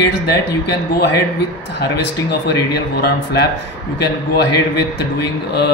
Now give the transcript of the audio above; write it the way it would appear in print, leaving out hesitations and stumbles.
That you can go ahead with harvesting of a radial forearm flap, you can go ahead with doing a